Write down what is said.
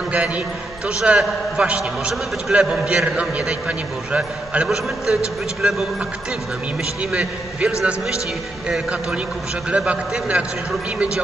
Ewangelii, to że właśnie możemy być glebą bierną, nie daj Panie Boże, ale możemy też być glebą aktywną i myślimy, wielu z nas myśli, katolików, że gleba aktywna, jak coś robimy,